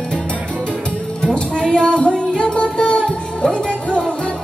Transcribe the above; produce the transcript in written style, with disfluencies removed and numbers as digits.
রস খাইয়া হইয়া মাতাল ওই দেখো।